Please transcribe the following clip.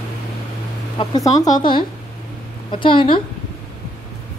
आपको सांस आता है? अच्छा है ना?